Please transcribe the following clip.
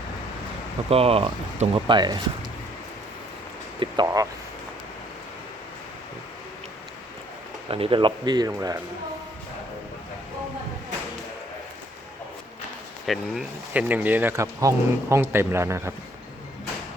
แล้วก็ตรงเข้าไป ติดต่อ อันนี้เป็นล็อบบี้โรงแรม เห็นอย่างนี้นะครับ ห้องเต็มแล้วนะครับ